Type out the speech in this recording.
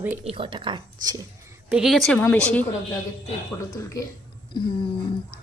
এই কটা কাটছে, পেকে গেছে মা বেশি। ফটো তুলকে। হুম।